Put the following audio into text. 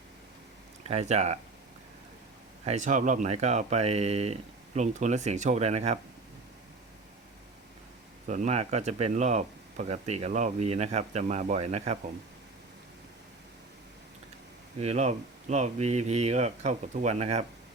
ใครชอบรอบไหนก็เอาไป ลงทุนและเสี่ยงโชคได้นะครับ ส่วนมากก็จะเป็นรอบปกติกับรอบ V นะครับ จะมาบ่อยนะครับผม คือรอบ VP ก็เข้ากับทุกวันนะครับ